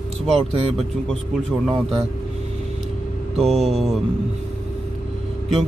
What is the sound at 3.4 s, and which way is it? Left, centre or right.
Speech, centre.